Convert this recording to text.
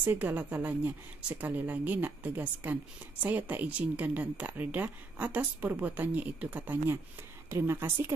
Segala-galanya. Sekali lagi nak tegaskan, saya tak izinkan dan tak reda atas perbuatannya itu, katanya. Terima kasih.